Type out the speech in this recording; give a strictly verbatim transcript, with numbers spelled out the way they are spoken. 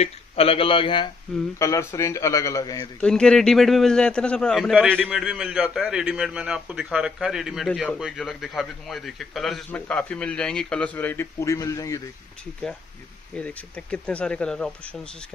अलग अलग हैं, कलर्स रेंज अलग अलग है। ये देखिए, तो इनके रेडीमेड भी मिल जाते हैं ना सब अपने पास? इनका रेडीमेड भी मिल जाता है। रेडीमेड मैंने आपको दिखा रखा है, रेडीमेड की आपको एक झलक दिखा भी दूंगा। ये देखिए कलर्स इसमें काफी मिल जाएंगी, कलर्स वैरायटी पूरी मिल जाएंगी। देखिए ठीक है, ये देख सकते हैं कितने सारे कलर ऑप्शंस इसके।